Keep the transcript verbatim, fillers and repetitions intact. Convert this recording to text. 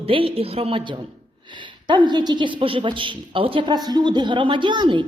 Людей і громадян. Там є тільки споживачі. А от якраз люди-громадяни.